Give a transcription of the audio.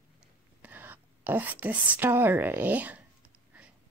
of the story.